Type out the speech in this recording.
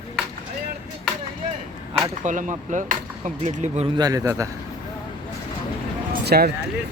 8 column आपलं completely भरून झालेत आता. चार.